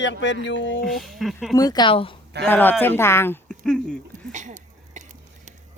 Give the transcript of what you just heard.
ยังเป็นอยู่ มือเก่าตลอดเส้นทาง